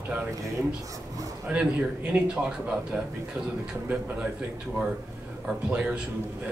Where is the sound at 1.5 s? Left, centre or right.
Centre.